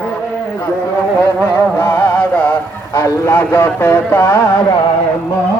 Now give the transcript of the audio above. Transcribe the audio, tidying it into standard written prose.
আল্লাহ জপে তারা।